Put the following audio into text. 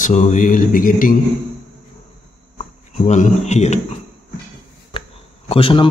So we will be getting 1 here. Question number